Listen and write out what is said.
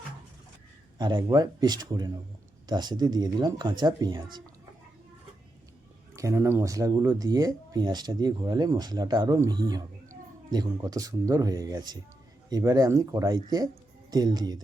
আর একবার পেস্ট করে নেব। তার সাথে দিয়ে দিলাম কাঁচা পেঁয়াজ, কেননা মশলাগুলো দিয়ে পেঁয়াজটা দিয়ে ঘোরালে মশলাটা আরও মিহি হবে। দেখুন কত সুন্দর হয়ে গেছে। এবারে আমি কড়াইতে তেল দিয়ে দেব।